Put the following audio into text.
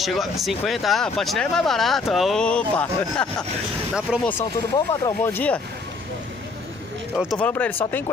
Chegou a 50, ah, patinete é mais barato. Opa! Na promoção, tudo bom, patrão? Bom dia. Eu tô falando pra ele, só tem